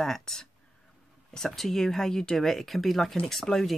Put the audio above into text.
That. It's up to you how you do it. It can be like an exploding.